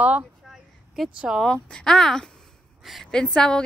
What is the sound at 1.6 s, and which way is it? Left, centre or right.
A woman's voice, centre.